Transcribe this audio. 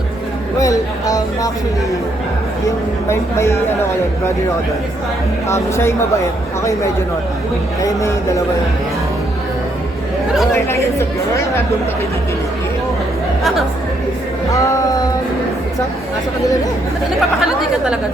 Well, actually, yung may ano ko doon, brother ako doon. Siya yung mabait, ako yung medyo naughty. Kaya may dalawa yun. Okay lang yun sa girl na doon ka kinikiliti. Nasa kanila na. Nagpapakaliti ka talaga.